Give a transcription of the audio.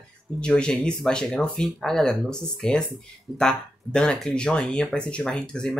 O vídeo de hoje é isso, vai chegando ao fim. Ah, galera, não se esquece de estar dando aquele joinha para incentivar a gente a trazer mais.